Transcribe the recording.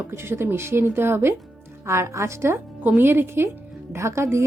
সব কিছুর সাথে মিশিয়ে নিতে হবে। আর আঁচটা কমিয়ে রেখে ঢাকা দিয়ে।